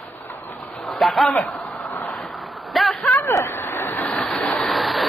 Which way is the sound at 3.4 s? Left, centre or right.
Left.